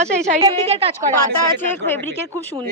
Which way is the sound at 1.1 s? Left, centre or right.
Centre.